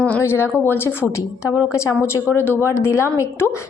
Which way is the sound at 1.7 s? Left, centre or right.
Left.